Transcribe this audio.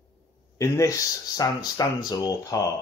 In this stanza or part,